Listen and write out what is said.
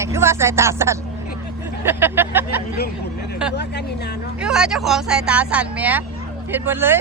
คือว่าสายตาสั้น คือว่าเจ้าของสายตาสั้นแหมเห็นหมดเลย